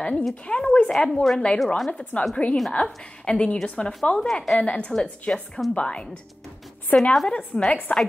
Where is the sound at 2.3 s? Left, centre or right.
Left.